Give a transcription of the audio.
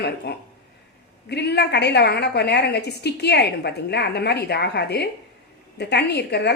இருக்கும். கிரில்லாம் கடையில் வாங்கினா கொஞ்சம் நேரம் கழிச்சு ஸ்டிக்கி ஆகிடும் பார்த்தீங்களா? அந்த மாதிரி இது ஆகாது. இந்த தண்ணி இருக்கிறதால.